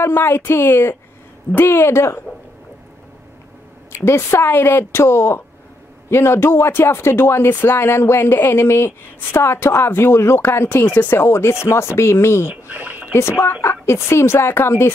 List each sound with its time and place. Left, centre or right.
0.0 s speech: left
3.9 s a woman's voice: left
4.5 s speech: left
12.6 s a sound: right
13.1 s speech: left